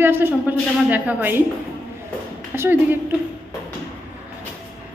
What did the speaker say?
আসলে শম্পার সাথে আমার দেখা হয়। আসো এদিকে একটু।